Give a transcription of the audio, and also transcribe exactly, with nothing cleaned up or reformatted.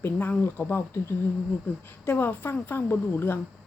ไปนั่งแล้วก็เว้า แต่ว่าฟังฟังบ่รู้เรื่อง